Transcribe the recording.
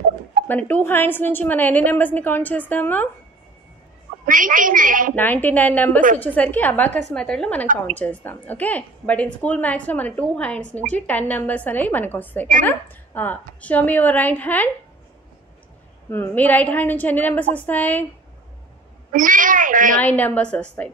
మన two hands నుంచి మనం ఎన్ని నెంబర్స్ని కౌంట్ చేస్తాము? 99 నెంబర్స్ వచ్చేసరికి అబాకస్ మెథడ్లో మనం కౌంట్ చేస్తాం. Okay, but in school మ్యాథ్స్లో మన టూ హ్యాండ్స్ నుంచి 10 నెంబర్స్ అనేవి మనకు వస్తాయి కదా. Show me your right hand. Me right hand నుంచి ఎన్ని నెంబర్స్ వస్తాయి? 9 నెంబర్స్ వస్తాయి.